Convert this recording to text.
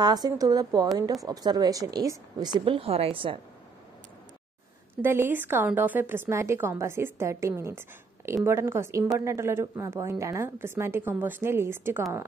Passing through the point of observation is visible horizon. The least count of a prismatic compass is 30 minutes. Important ആയിട്ടുള്ളൊരു പോയിന്റാണ്. Prismatic കോമ്പസിന്റെ least